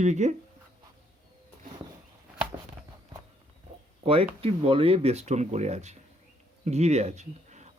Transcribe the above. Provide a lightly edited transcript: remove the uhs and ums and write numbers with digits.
পৃথিবীকে কয়েকটি বলয়ে বেষ্টন করে আছে, ঘিরে আছে।